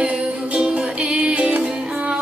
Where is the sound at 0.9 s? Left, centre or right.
Right.